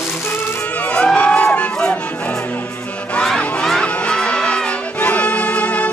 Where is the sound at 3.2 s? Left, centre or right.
Centre; by 5.9 s left.